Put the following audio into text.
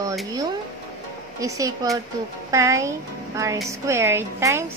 Volume is equal to pi r squared times